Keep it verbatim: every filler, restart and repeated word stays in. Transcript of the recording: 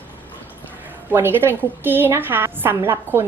วันนี้ก็จะเป็นคุกกี้นะคะสำหรับคน